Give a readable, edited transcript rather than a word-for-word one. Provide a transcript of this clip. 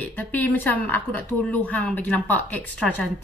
Tapi macam aku nak tolong hang bagi nampak extra cantik.